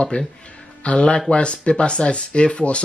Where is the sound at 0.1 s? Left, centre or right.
Left.